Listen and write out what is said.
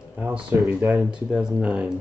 Al Cervi died in 2009.